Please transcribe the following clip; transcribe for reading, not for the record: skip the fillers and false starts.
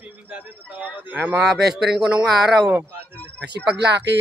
Ang mga best friend ko nung araw, oh. Kasi paglaki.